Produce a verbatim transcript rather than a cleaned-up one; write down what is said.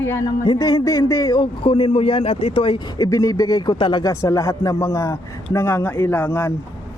Yan naman. Hindi, hindi, hindi. O, kunin mo yan at ito ay ibinibigay ko talaga sa lahat ng mga nangangailangan.